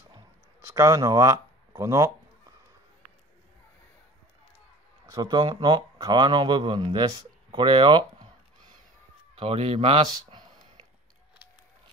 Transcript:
使うのはこの外の皮の部分です。これを取ります。